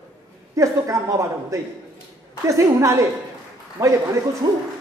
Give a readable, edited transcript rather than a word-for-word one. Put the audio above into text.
त्यस्तो काम मबाट हुँदैन। त्यसै हुनाले मैले भनेको छु।